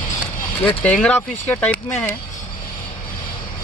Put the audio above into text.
ये टेंगरा फिश के टाइप में है।